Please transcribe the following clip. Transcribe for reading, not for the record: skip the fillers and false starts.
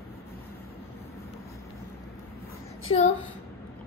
شوف.